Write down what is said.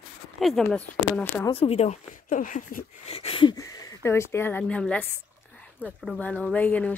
Ez nem lesz különösen hosszú videó, de most tényleg nem lesz. Megpróbálom beígérni.